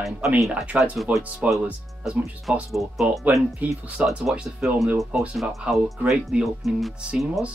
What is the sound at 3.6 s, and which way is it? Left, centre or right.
Speech, right.